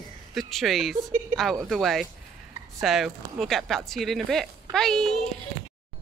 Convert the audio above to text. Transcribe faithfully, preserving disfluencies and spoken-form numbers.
The trees out of the way. So we'll get back to you in a bit. Bye.